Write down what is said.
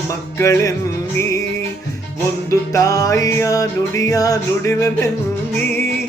ಮಕ್ಕಳೆನ್ನಿ, ಒಂದು ತಾಯಿಯ ನುಡಿಯ ನುಡಿವೆ ಬೆನ್ನಿ.